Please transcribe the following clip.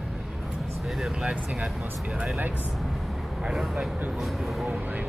It's very relaxing atmosphere. I don't like to go to home. I